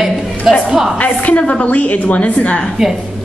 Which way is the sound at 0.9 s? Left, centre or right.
Left.